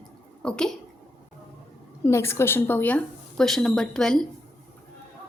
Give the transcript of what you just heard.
Okay, next question पाहूया. Question number 12.